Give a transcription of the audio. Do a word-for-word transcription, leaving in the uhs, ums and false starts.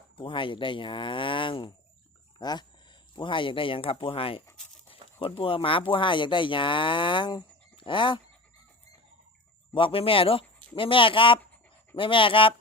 ผู้ให้อยากได้หยัง ฮะ ผู้ให้อยากได้หยังครับ ผู้ให้ คนผู้หมาผู้ให้อยากได้หยังอะ บอกแม่แม่ๆดูแม่แม่ๆครับ แม่แม่ๆครับ